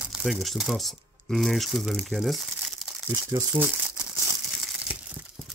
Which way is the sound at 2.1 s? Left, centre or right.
Centre.